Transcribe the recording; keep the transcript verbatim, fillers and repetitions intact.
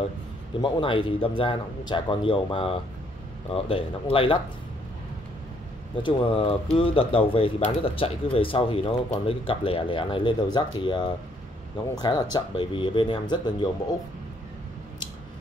Cái mẫu này thì đâm ra nó cũng chả còn nhiều mà để nó cũng lay lắt. Nói chung là cứ đợt đầu về thì bán rất là chạy, cứ về sau thì nó còn mấy cái cặp lẻ lẻ này lên đầu rắc thì nó cũng khá là chậm, bởi vì bên em rất là nhiều mẫu.